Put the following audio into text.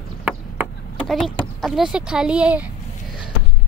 अरे अंदर से खाली है।